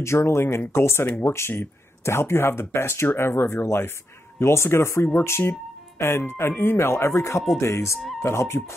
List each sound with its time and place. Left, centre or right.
0.0 s speech: left